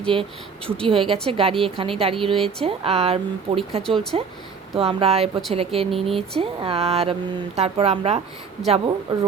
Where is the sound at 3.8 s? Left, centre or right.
Centre.